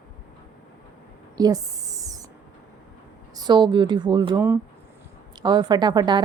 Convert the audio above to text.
Yes, so beautiful room. હવે ફટાફટ.